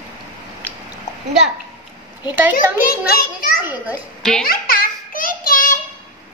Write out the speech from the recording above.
Sedap. Hitam-hitam ni sebenarnya crispy ya guys. Okay.